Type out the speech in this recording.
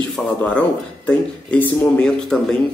De falar do Arão, tem esse momento também.